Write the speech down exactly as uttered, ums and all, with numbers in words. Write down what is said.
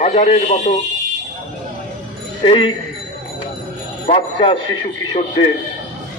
হাজারের মতো এই বাচ্চা শিশু কিশোরদের।